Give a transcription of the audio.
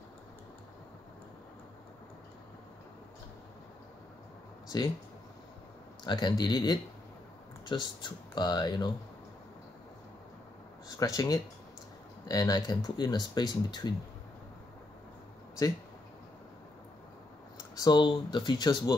See, I can delete it just by, you know, scratching it, and I can put in a space in between. See? So the features work.